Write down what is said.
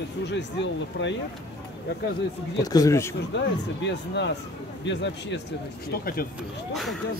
Уже сделала проект, и оказывается, где-то это обсуждается без нас, без общественности. Что хотят сделать? Что хотят?